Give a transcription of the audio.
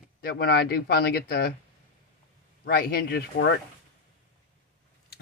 That when I do finally get the right hinges for it,